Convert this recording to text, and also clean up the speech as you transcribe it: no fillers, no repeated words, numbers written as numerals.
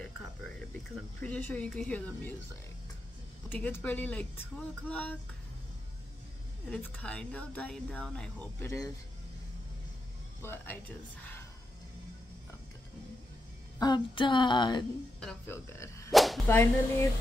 Get copyrighted because I'm pretty sure you could hear the music. I think it's barely like 2 o'clock and it's kind of dying down. I hope it is. But I'm done. I'm done. I don't feel good. Finally.